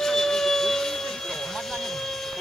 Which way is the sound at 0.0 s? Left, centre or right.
Centre.